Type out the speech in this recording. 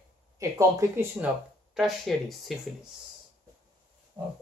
A complication of tertiary syphilis.